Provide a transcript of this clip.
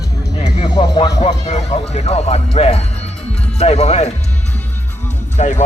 นี่คือความม่วนความซื่นของเขตนอบ้านแว่ ได้บ่เฮ้ย ได้บ่